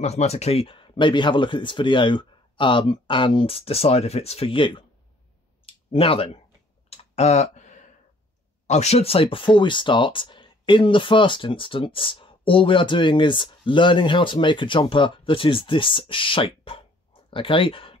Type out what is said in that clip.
Mathematikally, maybe have a look at this video and decide if it's for you. Now then, I should say before we start, in the first instance, all we are doing is learning how to make a jumper that is this shape. Okay?